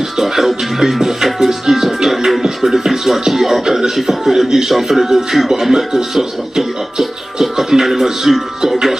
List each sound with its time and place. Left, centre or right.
0.2 s music: centre